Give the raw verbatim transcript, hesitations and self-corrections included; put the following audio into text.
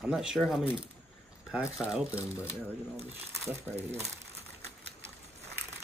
I'm not sure how many packs I opened, but yeah, look at all this stuff right here.